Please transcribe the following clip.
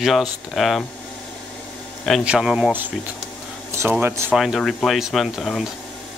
Just a N-channel MOSFET. So let's find a replacement and